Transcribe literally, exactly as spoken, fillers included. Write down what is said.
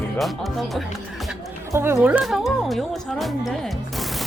인가? 아, 어, 왜 몰라요? 영어 잘하는데.